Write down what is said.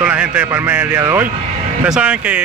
La gente de Palmé el día de hoy. Ustedes saben que